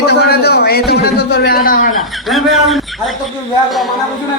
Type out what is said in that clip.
এই তো তোর বেহাটা হয় না। হ্যাঁ, বেয়া। আরে তোকে বিয়া করা মানা করছি না।